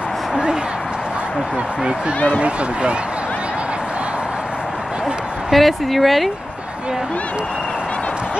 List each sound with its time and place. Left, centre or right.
2.1 s speech: left
2.4 s speech: right
5.5 s speech: centre